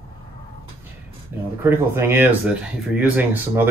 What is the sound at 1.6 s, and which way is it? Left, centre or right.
Speech, centre.